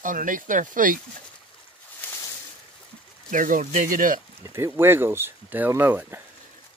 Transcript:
Underneath their feet, they're going to dig it up. If it wiggles, they'll know it.